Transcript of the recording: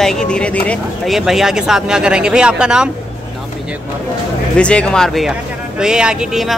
जाएगी धीरे धीरे। तो ये भैया के साथ में आकर रहेंगे। भैया आपका नाम? नाम विजय कुमार। विजय कुमार भैया। तो ये यहाँ की टीम है।